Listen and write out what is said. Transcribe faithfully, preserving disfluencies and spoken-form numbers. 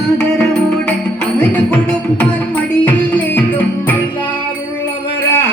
ആദരവോടെ അവന് കൊടുപ്പാൻ മടിയില്ലേതും. അല്ലാതുള്ളവരാ.